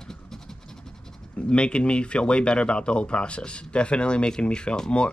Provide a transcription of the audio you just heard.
Making me feel way better about the whole process. Definitely making me feel more.